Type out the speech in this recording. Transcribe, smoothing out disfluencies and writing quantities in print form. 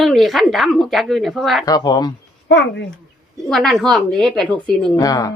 นี่คันดำ ฮู้จักอยู่เนี่ย เพราะว่า ครับผม ฮ้องสิ งวดนั้นฮ้องเด้ 8641